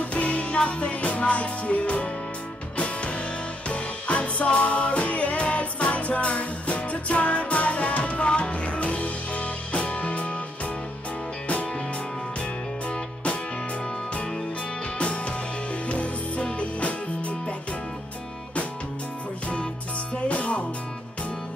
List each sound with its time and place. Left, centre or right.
0.0 s music: left
12.9 s music: left
15.0 s music: left
20.2 s music: left